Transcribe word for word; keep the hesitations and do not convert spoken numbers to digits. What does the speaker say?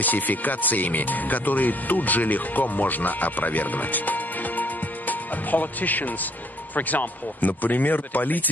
Фальсификациями, которые тут же легко можно опровергнуть. Politicians, for example, Например, политики.